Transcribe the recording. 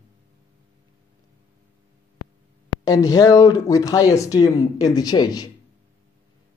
and held with high esteem in the church.